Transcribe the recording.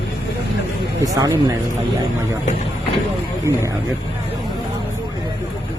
Phi sao ni mnai la ya ma yo. Ni a.